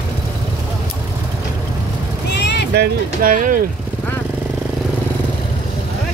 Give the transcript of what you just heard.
Đây đi, đây.